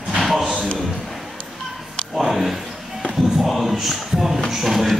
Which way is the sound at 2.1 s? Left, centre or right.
Centre.